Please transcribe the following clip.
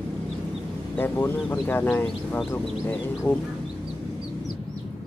Đem bốn con gà này vào thùng để úp.